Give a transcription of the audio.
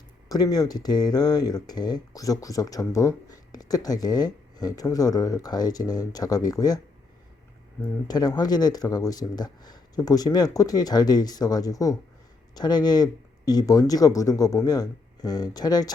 프리미엄 디테일은 이렇게 구석구석 전부 깨끗하게 청소를 가해지는 작업이고요. 차량 확인에 들어가고 있습니다. 지금 보시면 코팅이 잘 되어 있어 가지고 차량에 이 먼지가 묻은 거 보면 차량.